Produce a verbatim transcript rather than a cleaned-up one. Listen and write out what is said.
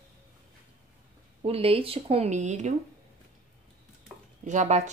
O leite com milho, já batido.